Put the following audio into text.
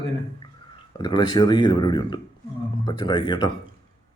അടുക്കള ചെറിയൊരു പരിപാടിയുണ്ട്. അച്ഛൻ കഴിക്കാം കേട്ടോ.